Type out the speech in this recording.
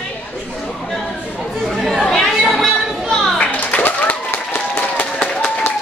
May I hear a round of applause?